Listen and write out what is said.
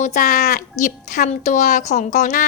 จะหยิบทำตัวของกองหน้า